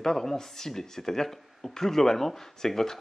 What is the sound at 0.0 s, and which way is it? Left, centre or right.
Speech, centre.